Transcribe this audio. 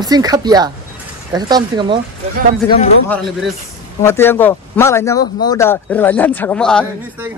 Sing khapia. Kaisa tam sing mo? Tam sing bro. Maharani Bridge. Mati yang ko malai na mo, mo da rwlai nan saka mo ang.